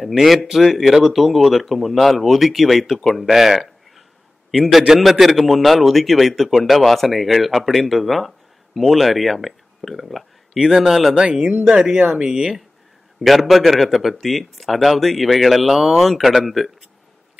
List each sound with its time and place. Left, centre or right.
0.0 s a man's voice: centre
11.1 s speech: right
12.3 s speech: centre
13.2 s speech: centre